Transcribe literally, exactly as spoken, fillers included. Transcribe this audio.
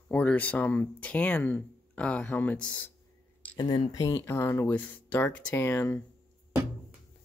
Order some tan uh, helmets and then paint on with dark tan.